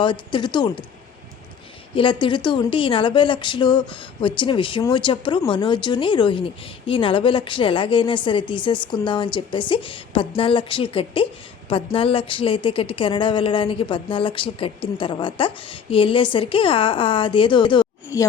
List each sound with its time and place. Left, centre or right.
0.0 s speech: centre
2.0 s speech: left